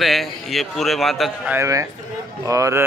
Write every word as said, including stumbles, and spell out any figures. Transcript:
ये पूरे वहाँ तक आए हुए हैं और।